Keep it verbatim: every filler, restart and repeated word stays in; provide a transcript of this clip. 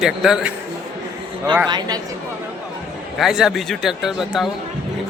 Tractor guys, આ બીજું tractor બતાવો.